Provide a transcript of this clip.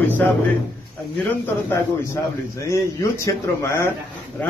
हिसाबले, निरन्तरताको हिसाबले चाहिँ यो क्षेत्रमा।